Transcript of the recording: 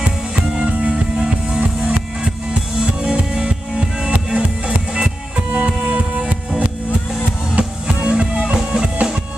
(no speech)